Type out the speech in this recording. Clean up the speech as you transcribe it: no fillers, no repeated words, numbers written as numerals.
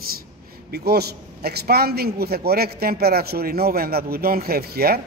Because expanding with the correct temperature in oven that we don't have here.